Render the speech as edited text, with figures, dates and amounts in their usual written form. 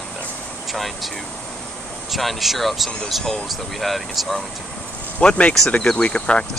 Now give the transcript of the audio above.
And trying to shore up some of those holes that we had against Arlington. What makes it a good week of practice?